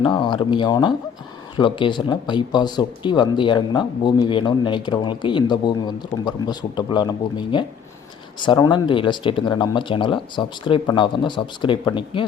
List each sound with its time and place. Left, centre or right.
0.0 s speech: centre